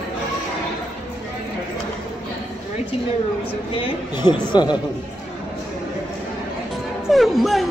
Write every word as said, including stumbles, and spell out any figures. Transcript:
Right in the rooms, okay? Yes. Oh my.